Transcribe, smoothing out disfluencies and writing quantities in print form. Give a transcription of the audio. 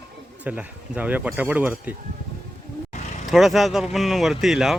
चला जाऊया पटापट वरती. थोडासा आता आपण वरती येईल.